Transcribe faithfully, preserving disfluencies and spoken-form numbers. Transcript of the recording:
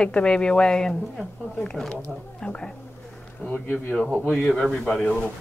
Take the baby away and Yeah, I think that will help. Okay. And we'll give you a whole, we'll give everybody a little.